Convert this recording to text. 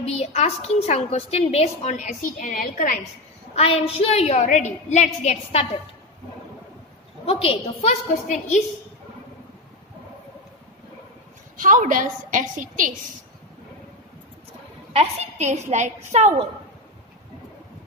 Be asking some questions based on acid and alkalines. I am sure you are ready. Let's get started. Okay, the first question is, how does acid taste? Acid tastes like sour.